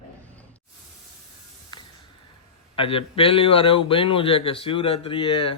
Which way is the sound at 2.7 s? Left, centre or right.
Centre.